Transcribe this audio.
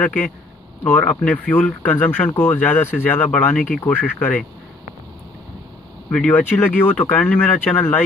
रखें और अपने फ्यूल कंजम्पशन को ज़्यादा से ज़्यादा बढ़ाने की कोशिश करें। वीडियो अच्छी लगी हो तो काइंडली मेरा चैनल लाइक।